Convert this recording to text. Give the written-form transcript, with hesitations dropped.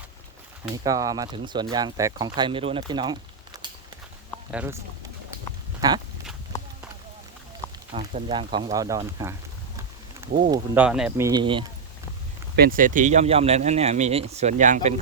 อันนี้ก็มาถึงสวนยางแต่ของใครไม่รู้นะพี่น้อง แต่รู้สึก ฮะ สวนยางของวาวดอนฮะ โอ้คุณดอนเนี่ยมี เป็นเศรษฐีย่อมๆเลยนะเนี่ยมีสวนยางเป็น